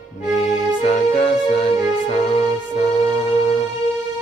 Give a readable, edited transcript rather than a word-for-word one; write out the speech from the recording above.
नी सा गा सा नी सा सा।